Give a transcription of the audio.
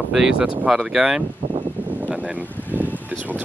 These, that's a part of the game. And then this will